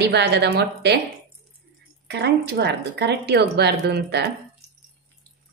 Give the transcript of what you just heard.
ಭಾಗದ ಮೊಟ್ಟೆ ಕರಂಚಬಾರ್ದು, ಕರಟಿ ಹೋಗ್ಬಾರ್ದು ಅಂತ.